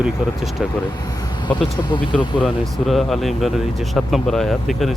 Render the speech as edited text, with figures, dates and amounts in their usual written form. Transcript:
করার চেষ্টা করে। অথচ পবিত্র কোরআনে সূরা আলে ইমরানের এই যে 7 নম্বর আয়াত, এখানে।